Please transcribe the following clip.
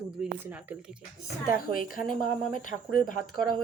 দুধ বেরিয়েছে নারকেল থেকে। দেখো এখানে মামামের ঠাকুরের ভাত করা।